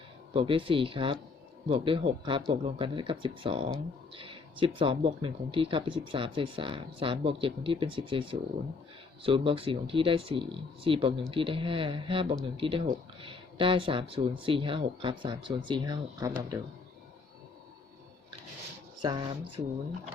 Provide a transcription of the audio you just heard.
บวกด้วย 4 ครับ บวกด้วย 6 ครับ บวกรวมกันเท่ากับ 12 12 บวก 1 คงที่ครับเป็น 13 ใส่ 3 3 บวก 7 คงที่เป็น 10 ใส่ 0 0 บวก 4 คงที่ได้ 4 4 บวก 1 ที่ได้ 5 5 บวก 1 ที่ได้ 6 ได้ 30456 ครับ 30456 ครับลองดู 30